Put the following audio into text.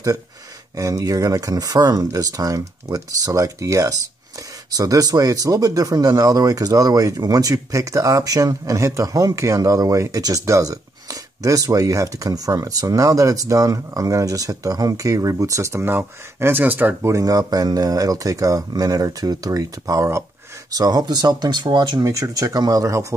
It, and you're going to confirm this time with select yes. So this way it's a little bit different than the other way, because the other way, once you pick the option and hit the home key on the other way, it just does it. This way you have to confirm it. So now that it's done, I'm going to just hit the home key, reboot system now, and it's going to start booting up, and it'll take a minute or two, three to power up. So I hope this helped. Thanks for watching. Make sure to check out my other helpful